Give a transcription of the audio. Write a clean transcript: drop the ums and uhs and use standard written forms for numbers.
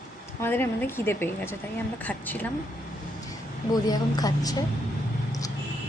আমাদের খিদে পেয়ে গেছে, তাই আমরা খাচ্ছিলাম। বৌদি এখন খাচ্ছে।